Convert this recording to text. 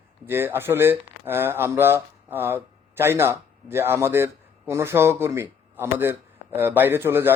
যে আসলে আমরা চাই না যে আমাদের কোনো সহকর্মী আমাদের বাইরে চলে যাক।